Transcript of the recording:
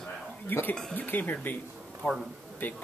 You came here to be part of a big.